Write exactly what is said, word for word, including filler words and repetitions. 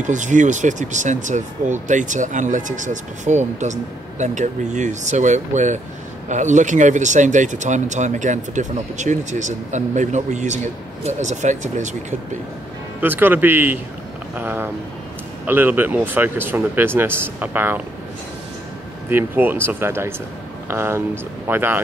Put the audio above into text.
People's view is fifty percent of all data analytics that's performed doesn't then get reused. So we're, we're uh, looking over the same data time and time again for different opportunities and, and maybe not reusing it as effectively as we could be. There's got to be um, a little bit more focus from the business about the importance of their data. And by that